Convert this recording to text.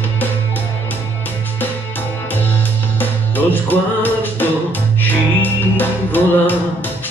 Lo sguardo scivola.